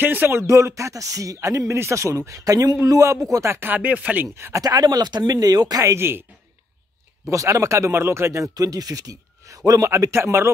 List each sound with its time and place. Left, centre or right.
0.0 s speech: right
3.5 s chopping: right
4.6 s speech: right
5.9 s a man's voice: right
7.2 s speech: right
10.1 s a man's voice: right